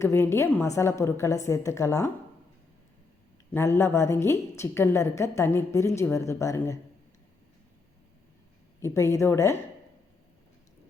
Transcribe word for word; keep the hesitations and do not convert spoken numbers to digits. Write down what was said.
வேண்டிய மசாலா பொருட்களை சேர்த்துக்கலாம். நல்லா வதங்கி சிக்கனில் இருக்க தண்ணீர் பிரிஞ்சு வருது பாருங்கள். இப்போ இதோட